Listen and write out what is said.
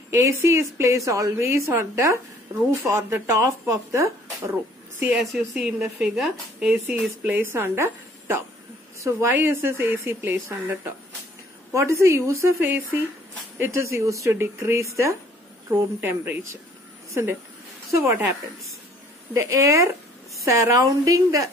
AC is placed always on the roof or the top of the room. See, as you see in the figure, AC is placed on the top. So why is this AC placed on the top? What is the use of AC? It is used to decrease the room temperature, isn't it? So what happens? The air surrounding the